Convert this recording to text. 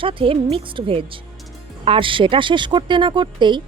সাথে mixed veg. আর সেটা শেষ করতে না করতেই।